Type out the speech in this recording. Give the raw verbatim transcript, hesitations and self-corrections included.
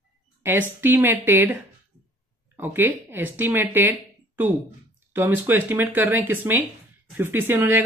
Estimated, okay, estimated to, तो हम इसको एस्टिमेट कर रहे हैं किसमें, फिफ्टी सेवन हो जाएगा।